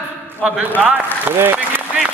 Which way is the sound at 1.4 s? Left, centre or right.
Right.